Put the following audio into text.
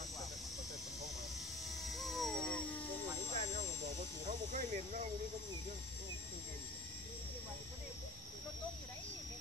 ผมเหมือนกันเขาก็บอกว่าถูกเขาบ่เคยเล่นเนาะบ่มีความรู้เรื่องเครื่องบิน ลดลงอยู่ไหน